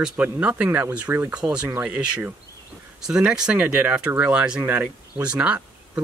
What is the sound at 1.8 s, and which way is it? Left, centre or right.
Speech, centre.